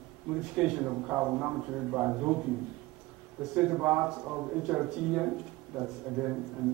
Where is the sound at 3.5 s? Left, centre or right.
Centre.